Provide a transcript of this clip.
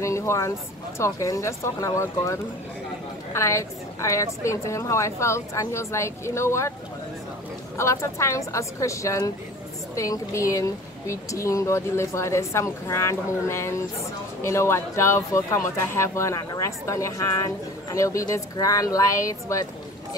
In the hall and talking, just talking about God. And I explained to him how I felt, and he was like, you know what? A lot of times us Christians think being redeemed or delivered is some grand moment. You know, a dove will come out of heaven and rest on your hand, and there'll be this grand light. But